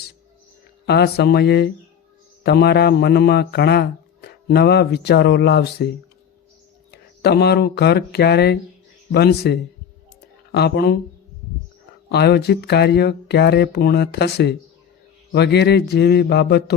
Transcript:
આ સમયે તમારા મનમાં ઘણા નવા વિચારો લાવશે. તમારું ઘર ક્યારે બનશે, આપણું આયોજિત કાર્ય ક્યારે પૂર્ણ થશે વગેરે જેવી બાબતો.